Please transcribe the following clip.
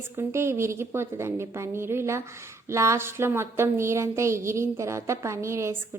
వేసుకుంటే విరిగిపోతుందండి పన్నీరు. ఇలా లాస్ట్లో మొత్తం నీరంతా ఎగిరిన తర్వాత పన్నీర్ వేసుకుంటే.